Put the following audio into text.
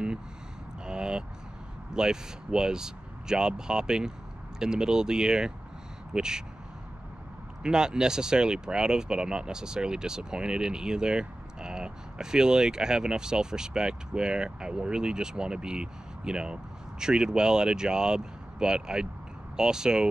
Life was job hopping in the middle of the year, which I'm not necessarily proud of, but I'm not necessarily disappointed in either. I feel like I have enough self-respect where I really just want to be, treated well at a job, but I also